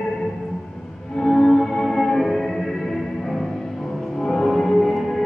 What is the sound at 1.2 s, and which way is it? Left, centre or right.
Music, centre.